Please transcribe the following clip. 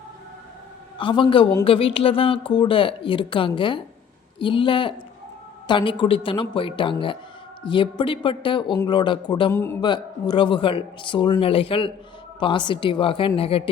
அவங்க உங்கள் வீட்டில் தான் கூட இருக்காங்க, இல்லை தனி குடித்தனம் போயிட்டாங்க. எப்படிப்பட்ட உங்களோட குடும்ப உறவுகள் சூழ்நிலைகள் பாசிட்டிவாக நெகட்டிவ்.